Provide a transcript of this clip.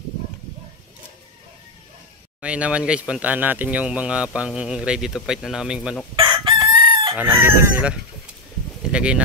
Ngayon naman guys, puntahan natin yung mga pang ready to fight na naming manok. Nandito sila. Ilagay.